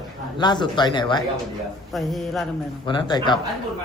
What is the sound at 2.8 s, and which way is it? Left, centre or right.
Speech, centre.